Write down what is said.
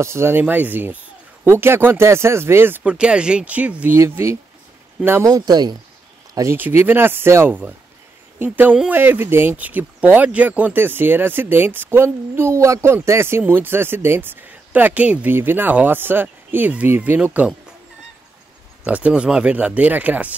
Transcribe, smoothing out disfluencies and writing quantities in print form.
Nossos animaizinhos. O que acontece às vezes porque a gente vive na montanha, a gente vive na selva. Então é evidente que pode acontecer acidentes quando acontecem muitos acidentes para quem vive na roça e vive no campo. Nós temos uma verdadeira criação.